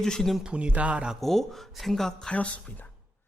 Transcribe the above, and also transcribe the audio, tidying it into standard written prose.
주시는 분이다라고 생각하였습니다.